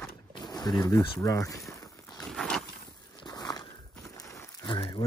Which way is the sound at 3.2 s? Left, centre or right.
Centre.